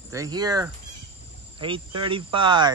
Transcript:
They're here, 8:35.